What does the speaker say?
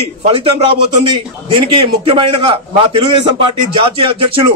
ఫలితం రాబోతుంది. దీనికి ముఖ్యమైన మా తెలుగుదేశం పార్టీ జాతీయ అధ్యక్షులు.